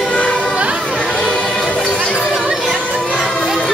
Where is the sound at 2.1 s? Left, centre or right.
Centre.